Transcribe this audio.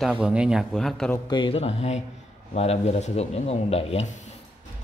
Ta vừa nghe nhạc vừa hát karaoke rất là hay, và đặc biệt là sử dụng những vòng đẩy.